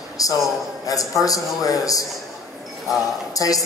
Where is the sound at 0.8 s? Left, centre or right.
Left.